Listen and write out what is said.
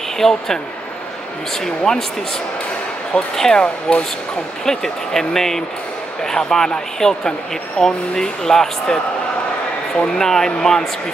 Hilton. You see, once this hotel was completed and named the Havana Hilton, it only lasted for 9 months.